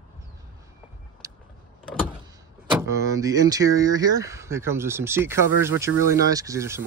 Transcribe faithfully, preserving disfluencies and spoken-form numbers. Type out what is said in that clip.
On the interior here, it comes with some seat covers, which are really nice because these are some